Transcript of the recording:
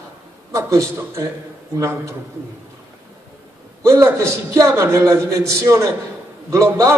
Ma questo è un altro punto. Quella che si chiama nella dimensione globale